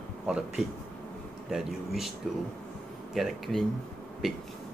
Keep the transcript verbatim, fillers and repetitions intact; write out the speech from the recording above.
or the pick that you wish to get a clean pick.